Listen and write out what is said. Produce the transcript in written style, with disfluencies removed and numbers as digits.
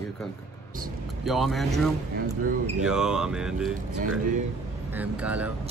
Yo, I'm Andrew. Andrew. Yo, I'm Andy. It's Andy. I'm Carlo.